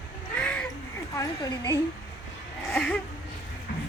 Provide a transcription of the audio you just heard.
আমি করি নাই।